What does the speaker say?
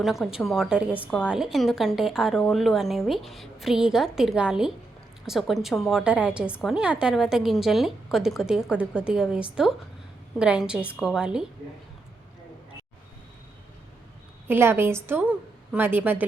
కొంచెం వాటర్ వేసుకోవాలి, ఎందుకంటే ఆ రోళ్ళు అనేవి ఫ్రీగా తిరగాలి. సో కొంచెం వాటర్ యాడ్ చేసుకొని ఆ తర్వాత గింజల్ని కొద్ది కొద్దిగా కొద్ది కొద్దిగా వేస్తూ గ్రైండ్ చేసుకోవాలి. ఇలా వేస్తూ మధ్య మధ్యలో.